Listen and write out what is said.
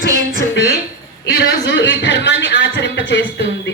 చేయించింది. ఈ రోజు ఈ ధర్మాన్ని ఆచరింప చేస్తుంది.